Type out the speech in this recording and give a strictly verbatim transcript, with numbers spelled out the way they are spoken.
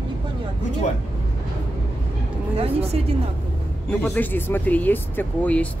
Непонятно. Which one? Да они все одинаковые. Ну подожди, смотри, есть такое, есть.